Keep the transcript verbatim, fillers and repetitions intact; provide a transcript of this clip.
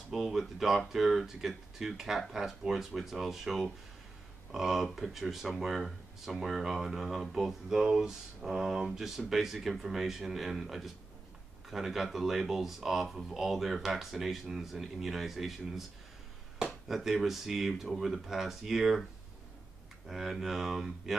With the doctor to get the two cat passports, which I'll show a picture somewhere somewhere on uh, both of those. Um, just some basic information, and I just kind of got the labels off of all their vaccinations and immunizations that they received over the past year. And um, yeah.